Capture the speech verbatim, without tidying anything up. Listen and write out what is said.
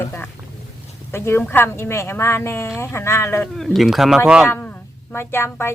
ก็ไปยืมคำอีแม่มาแน่หนหน้าเลย ยืมคำมาพร้อม มาจำมาจำไป